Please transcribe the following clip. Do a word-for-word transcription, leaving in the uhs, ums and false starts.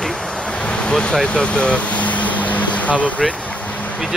Both sides of the Harbour Bridge. We